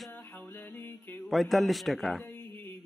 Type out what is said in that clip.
45 টাকা।